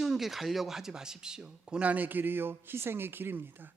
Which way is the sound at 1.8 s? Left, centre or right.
Right.